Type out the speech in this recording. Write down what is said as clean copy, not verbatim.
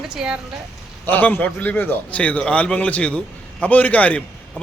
ചെയ്യാറുണ്ട്. അപ്പം short film ചെയ്തോ? ചെയ്തു, ആൽബങ്ങൾ ചെയ്തു. അപ്പോൾ ഒരു കാര്യം.